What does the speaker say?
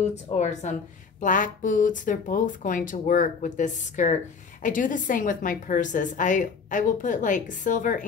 Or some black boots. They're both going to work with this skirt. I do the same with my purses. I will put like silver.